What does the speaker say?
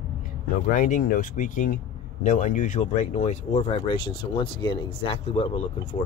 No grinding, no squeaking, no unusual brake noise or vibration. So once again, exactly what we're looking for.